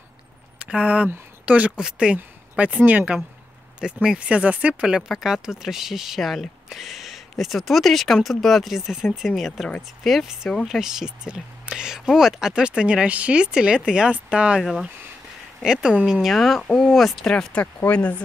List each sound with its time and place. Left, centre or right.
0.6 s speech: centre
3.8 s speech: centre
10.8 s speech: centre